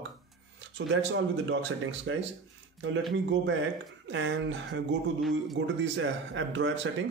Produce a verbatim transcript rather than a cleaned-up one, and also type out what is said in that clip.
So that's all with the dock settings, guys. Now let me go back and go to do go to these uh, app drawer settings.